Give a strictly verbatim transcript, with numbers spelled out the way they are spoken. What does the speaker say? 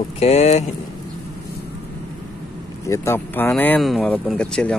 Oke, kita panen walaupun kecil yang.